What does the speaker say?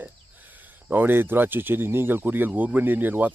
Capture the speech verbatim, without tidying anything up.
நானே திராட்சை செடி, நீங்கள் கொடிகள். ஒருவன் என்.